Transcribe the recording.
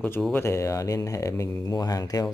Cô chú có thể liên hệ mình mua hàng theo.